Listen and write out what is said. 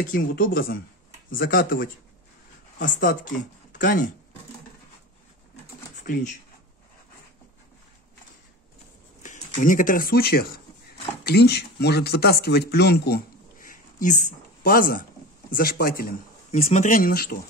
Таким вот образом закатывать остатки ткани в клинч. В некоторых случаях клинч может вытаскивать пленку из паза за шпателем, несмотря ни на что.